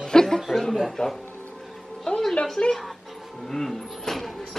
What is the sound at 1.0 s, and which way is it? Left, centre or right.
Speech, left.